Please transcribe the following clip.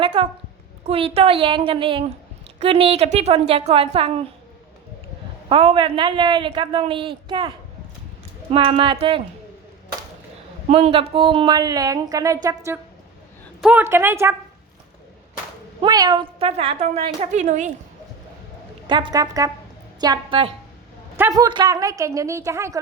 แล้วก็คุยโต้แย้งกันเอง คืนนี้กับพี่พลจะคอยฟัง เอาแบบนั้นเลยหรือครับน้องนีค่ะ มา มาเท่ง มึงกับกูมาแหลงกันให้ชัดจึก พูดกันให้ชัด ไม่เอาภาษาทองแดงครับพี่หนุ่ย ครับ ครับ ครับ จัดไป ถ้าพูดกลางได้เก่งเดี๋ยวนี้จะให้คน